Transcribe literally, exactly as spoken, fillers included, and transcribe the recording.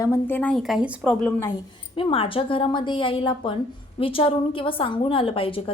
म्हणते, नाही, काहीच प्रॉब्लेम नाही. मी माझ्या घरामध्ये यायला पण विचारून किंवा सांगून आलं पाहिजे का?